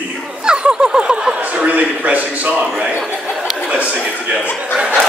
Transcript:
It's a really depressing song, right? Let's sing it together.